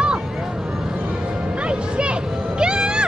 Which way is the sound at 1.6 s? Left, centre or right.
Right.